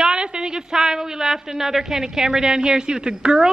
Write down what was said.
Honest, I think it's time we left another Candid Camera down here, see what the girls